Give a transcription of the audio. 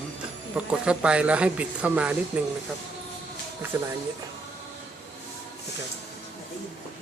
ปรากฏเข้าไปแล้วให้บิดเข้ามานิดนึงนะครับ ลักษณะอย่างนี้ นะครับ